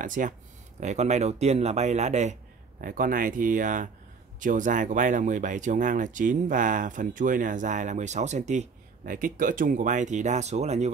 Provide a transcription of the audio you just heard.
Bạn xem. Đấy, con bay đầu tiên là bay lá đề. Đấy, con này thì chiều dài của bay là 17, chiều ngang là 9 và phần chuôi là dài là 16 cm. Đấy, kích cỡ chung của bay thì đa số là như.